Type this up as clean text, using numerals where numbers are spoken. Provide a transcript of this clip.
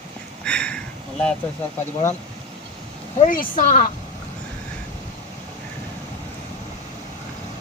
మళ్ళీ సార్ 10 బోడాలు.